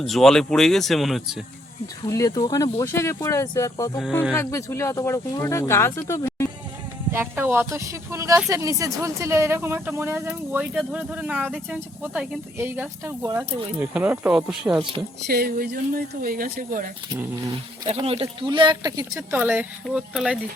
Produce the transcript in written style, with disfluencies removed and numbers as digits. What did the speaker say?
জলে পড়ে গেছে মনে হচ্ছে। ঝুলে তো ওখানে বসে গিয়ে পড়ে আছে, আর কতক্ষণ থাকবে ঝুলে? অত বড় কুমড়োটা গাছও তো একটা অতসী ফুল গাছের নিচে ঝুলছিল এরকম একটা মনে আছে। আমি ওইটা ধরে ধরে নাড়া দিচ্ছি, আমি বলছি, কোথায়? কিন্তু এই গাছটার গোড়াতে ওই এখানেও একটা অতসী আছে। সেই ওই জন্যই তো ওই গাছের গোড়ায়। এখন ওইটা তুলে একটা কিচ্ছুর তলায়, ওর তলায় দিচ্ছি।